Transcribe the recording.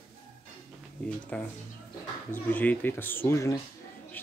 E ele tá do mesmo jeito aí, tá sujo, né?